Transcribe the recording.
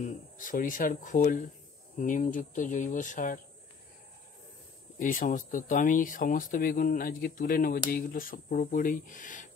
সরিষার খোল, নিমযুক্ত জৈব সার, এই সমস্ত। তো আমি সমস্ত বেগুন আজকে তুলে নেবো, যেইগুলো পুরোপুরি।